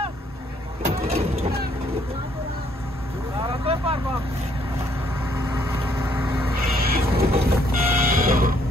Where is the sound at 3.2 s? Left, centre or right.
Centre.